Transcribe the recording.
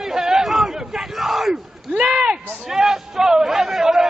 Get low! Legs! Yes, Joe!